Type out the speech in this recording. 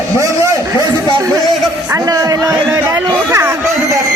เมืองเลยเบอร์18เมืองเลยครับ อ่ะเลยเลยเลยได้ลูกค่ะ เบอร์18